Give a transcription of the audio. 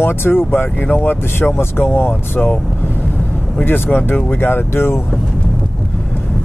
Want to, but you know what? The show must go on. So we're just going to do what we got to do.